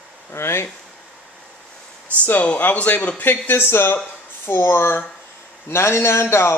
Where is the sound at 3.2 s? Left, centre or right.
Left.